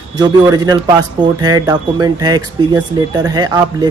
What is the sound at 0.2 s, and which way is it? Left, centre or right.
Speech, centre.